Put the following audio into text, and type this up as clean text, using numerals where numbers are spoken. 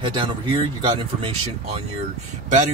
Head down over here, you got information on your battery.